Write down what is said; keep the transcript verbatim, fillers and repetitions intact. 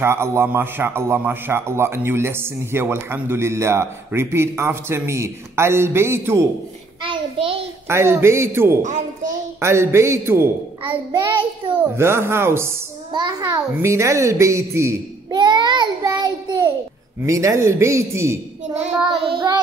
MashaAllah, MashaAllah, MashaAllah. A new lesson here, walhamdulillah. Repeat after me. Al-Baytu. Al-Baytu. Al-Baytu. Al-Baytu. Al-Baytu. The house. The house. Min al-Bayti. Min al-Bayti. Min al-Bayti. Min al-Bayti.